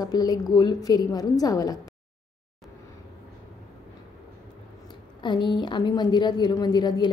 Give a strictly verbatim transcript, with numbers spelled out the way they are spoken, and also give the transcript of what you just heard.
आपल्याला एक गोल फेरी मारून जावं लागतं. आणि आम्ही मंदिरात गेलो. मंदिरात गेल्या.